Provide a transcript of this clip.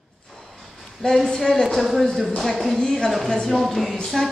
La MCL est heureuse de vous accueillir à l'occasion du